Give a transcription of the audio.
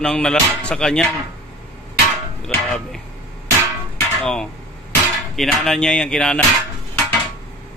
Nang nalapag sa kanya. Grabe. Oh. Kinanan niya yan, kinanan.